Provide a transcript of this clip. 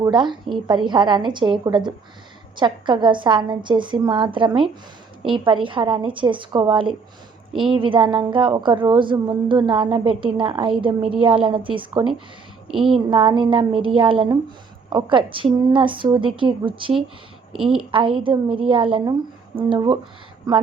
కూడా ఈ పరిహారాన్ని చేయకూడదు. చక్కగా స్నానం చేసి మాత్రమే ఈ పరిహారాన్ని చేసుకోవాలి. ఈ విధానంగా ఒక రోజు ముందు నానబెట్టిన 5 మిరియాలను తీసుకొని ఈ నానిన మిరియాలను ఒక చిన్న సూదికి గుచ్చి ఈ 5 మిరియాలను నువ్వు.